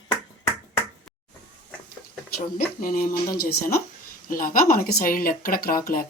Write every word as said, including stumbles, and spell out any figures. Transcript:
చూడండి, నేను ఏ మందం చేశానో ఇలాగా మనకి సైడ్లు ఎక్కడ క్రాక్ లేకుండా.